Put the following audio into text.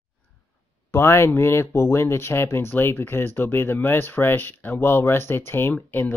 Bayern Munich will win the Champions League because they'll be the most fresh and well-rested team in the